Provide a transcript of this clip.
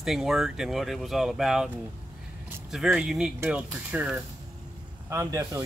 Thing worked and what it was all about, and it's a very unique build for sure. I'm definitely